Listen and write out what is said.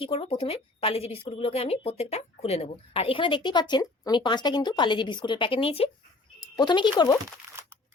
কী করবো, প্রথমে পার্লেজি বিস্কুটগুলোকে আমি প্রত্যেকটা খুলে নেব। আর এখানে দেখতেই পাচ্ছেন আমি 5টা কিন্তু পার্লেজি বিস্কুটের প্যাকেট নিয়েছি। প্রথমে কি করব,